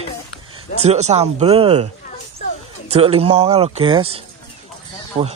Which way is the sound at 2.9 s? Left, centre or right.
Centre.